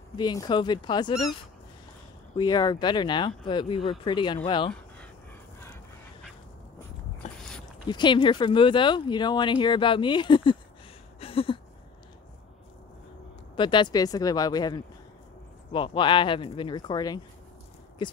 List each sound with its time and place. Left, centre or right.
0.1 s speech: centre
2.3 s speech: centre
7.2 s dog: left
7.9 s speech: centre
11.1 s a sound: left
13.6 s speech: centre